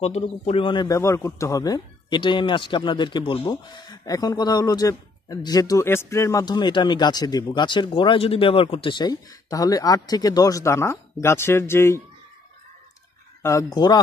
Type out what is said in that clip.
কতটুকু পরিমাণে ব্যবহার করতে হবে এটাই আমি আজকে আপনাদেরকে বলবো। এখন কথা হলো যে যেহেতু স্প্রের মাধ্যমে এটা আমি গাছে দেব, গাছের গোড়ায় যদি ব্যবহার করতে চাই তাহলে 8 থেকে 10 দানা গাছের যেই গোড়া।